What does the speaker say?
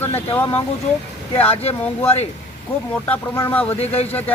કહેવા માંગુ છું કે આજે મોંઘવારી ખૂબ મોટા પ્રમાણમાં વધી ગઈ છે.